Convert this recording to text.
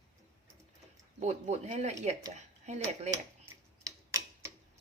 บดให้ละเอียดจ้ะ ให้แหลกๆ